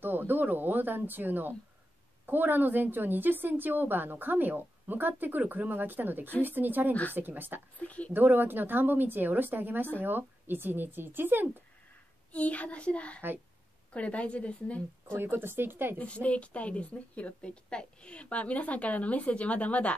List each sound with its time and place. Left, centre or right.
0.0 s a woman's voice: right
6.9 s speech: left
7.2 s a woman's voice: right
7.8 s a woman's voice: left
8.1 s a woman's voice: right
12.3 s a woman's voice: left
15.2 s a woman's voice: right
16.0 s a woman's voice: left